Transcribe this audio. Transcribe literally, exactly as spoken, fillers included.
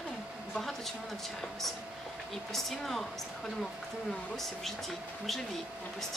Багато чому навчаємося і постійно знаходимо в активному русі в житті. Ми живі, ми постійно.